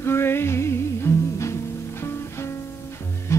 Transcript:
Grave.